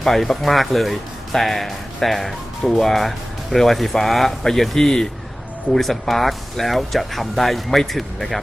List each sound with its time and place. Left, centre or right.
0.0 s speech: centre